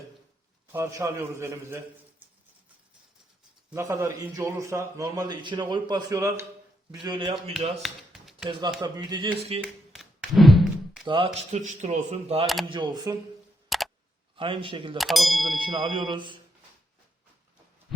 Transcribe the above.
Parça alıyoruz elimize. Ne kadar ince olursa, normalde içine koyup basıyorlar. Biz öyle yapmayacağız. Tezgahta büyüteceğiz ki daha çıtır çıtır olsun, daha ince olsun. Aynı şekilde kalıbımızın içine alıyoruz.